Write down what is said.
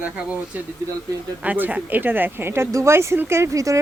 দেখাবো হচ্ছে ডিজিটাল প্রিন্টের। আচ্ছা, এটা দেখেন, এটা দুবাই সিল্কের ভিতরে।